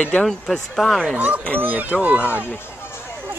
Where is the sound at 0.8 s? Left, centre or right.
Centre.